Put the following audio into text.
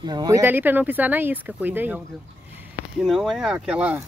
Cuida ali pra não pisar na isca, cuida aí. Meu Deus. E não é aquela.